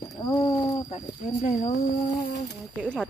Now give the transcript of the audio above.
Ô, cả được đem đây nó chữ là.